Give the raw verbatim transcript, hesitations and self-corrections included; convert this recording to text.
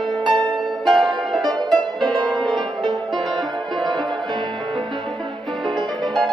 (no speech)